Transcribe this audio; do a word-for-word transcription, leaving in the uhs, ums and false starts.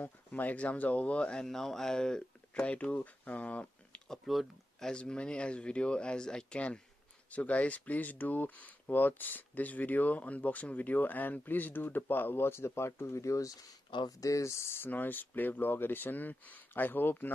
My exams are over and now I'll try to uh, upload as many as video as I can. So guys, please do watch this video, unboxing video, and please do the part, watch the part two videos of this Noise Play Vlog edition. I hope now.